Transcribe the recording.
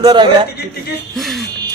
ସୁନ୍ଦର ଆଜ୍ଞା।